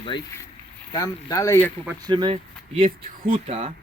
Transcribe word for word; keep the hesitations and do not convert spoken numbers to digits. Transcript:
Tam dalej, jak popatrzymy, jest huta.